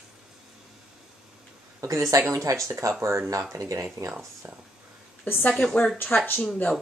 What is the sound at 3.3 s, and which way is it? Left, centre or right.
Speech, right.